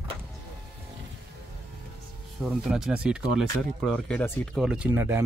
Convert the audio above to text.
షోరూమ్తో నచ్చిన seat కవర్లే sir. ఇప్పటివరకు ఏడా సీట్ కవర్లు చిన్న డ్యామేజ్.